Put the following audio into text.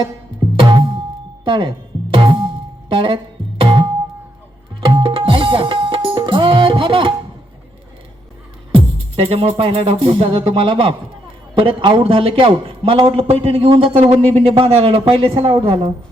तळ्यात तळ्यात ऐका. थांबा. त्याच्यामुळे पहिला डॉक्टर दादा तुम्हाला माफ. परत आऊट झालं की आऊट. मला वाटलं पैठणी घेऊन जाचाल, वन्नी बिन्नी बांधायला, पहिले आऊट झाला.